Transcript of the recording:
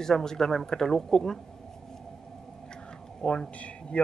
Sein, muss ich gleich mal im Katalog gucken. Und hier.